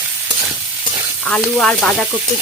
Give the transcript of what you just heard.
আলু আর বাঁধাকপির।